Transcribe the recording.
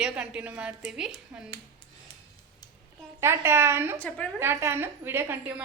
Video continue ಮಾಡ್ತೀವಿ. ಒಂದು ಟಾಟಾ ಅನ್ನು, ಟಾಟಾ ಅನ್ನು. Video continue.